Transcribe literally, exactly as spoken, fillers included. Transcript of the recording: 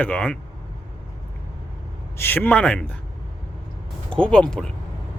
금액은 십만 원입니다. 구 번 뿌리.